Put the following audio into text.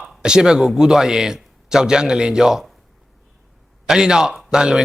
အရှေ့ဘက်ကိုကူးသွားရင်ကြောက်ကြမ်းငလင်ကြော၊အဲဒီနောက်သံလွင်။